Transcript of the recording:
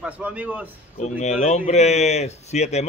Pasó, amigos? Con el hombre siete.